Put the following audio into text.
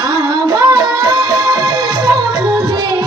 আমার স্বপ্ন যে।